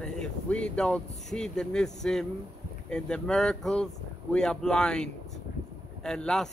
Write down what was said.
If we don't see the Nissim and the miracles, we are blind. And last